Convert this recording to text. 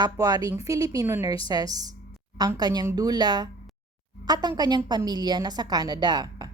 Kapwa ring Filipino nurses, ang kanyang doula, at ang kanyang pamilya na sa Canada.